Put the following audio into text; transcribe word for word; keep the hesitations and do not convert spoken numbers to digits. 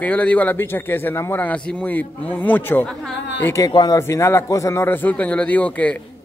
Que yo le digo a las bichas que se enamoran así muy, muy mucho. Ajá. Y que cuando al final las cosas no resultan, yo les digo que